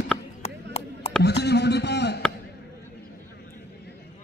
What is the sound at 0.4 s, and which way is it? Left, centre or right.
Chop, left.